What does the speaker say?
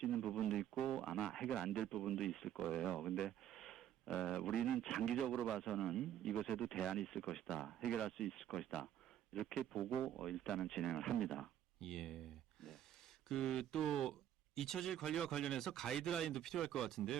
있는 부분도 있고 아마 해결 안 될 부분도 있을 거예요. 근데 우리는 장기적으로 봐서는 이것에도 대안이 있을 것이다. 해결할 수 있을 것이다. 이렇게 보고 일단은 진행을 합니다. 예. 네. 또 잊혀질 관리와 관련해서 가이드라인도 필요할 것 같은데요.